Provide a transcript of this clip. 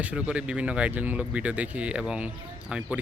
শুরু করে বিভিন্ন গাইডলাইনমূলক ভিডিও দেখি এবং আমি।